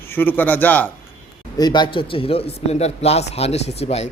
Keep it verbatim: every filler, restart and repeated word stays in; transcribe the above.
শুরু করা যাক। এই বাইকটি হচ্ছে Hero Splendor Plus hundred C C bike.